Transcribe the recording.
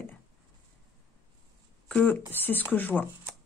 Que c'est ce que je vois.